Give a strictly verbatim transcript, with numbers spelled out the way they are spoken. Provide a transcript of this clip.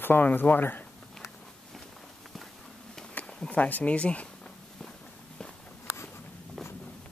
Flowing with water. It's nice and easy.